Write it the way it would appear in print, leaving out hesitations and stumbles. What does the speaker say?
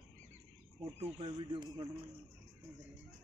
Photo पे video पकड़ने।